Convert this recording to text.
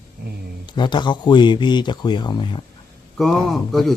แล้วถ้าเขาคุยพี่จะคุยกับเขาไหมครับ ก็อยู่